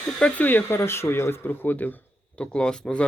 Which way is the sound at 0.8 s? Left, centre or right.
Left.